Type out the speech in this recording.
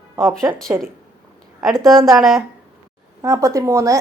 Option ശരി. അടുത്തതെന്താണ്? 43.